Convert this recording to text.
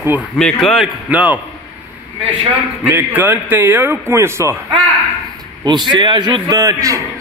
Mecânico? Não. Mecânico tem eu e o Cunha só. Ah! Você é ajudante.